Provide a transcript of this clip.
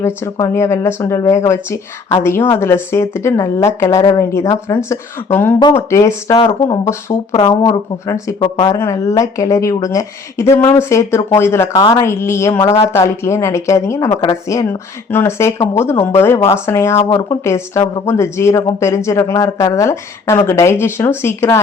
வச்சுருக்கோம் இல்லையா, வெள்ளை சுண்டல் வேக வச்சு அதையும் அதில் சேர்த்துட்டு நல்லா கிளற வேண்டியதான் ஃப்ரெண்ட்ஸ். ரொம்ப டேஸ்ட்டாக இருக்கும், ரொம்ப சூப்பராகவும் இருக்கும் ஃப்ரெண்ட்ஸ். இப்போ பாருங்கள், நல்லா கிளறி விடுங்க. இது மூலம் சேர்த்துருக்கோம். இதில் காரம் இல்லையே, மிளகா தாளிக்கலையே நினைக்காதீங்க. நம்ம கடைசியாக இன்னொன்று சேர்க்கும் போது ரொம்பவே வாசனையாகவும் இருக்கும், டேஸ்ட்டாகவும் இருக்கும். இந்த ஜீரகம் பெருஞ்சீரகம்லாம் இருக்கிறதால நமக்கு டைஜஷனும் சீக்கிரம்.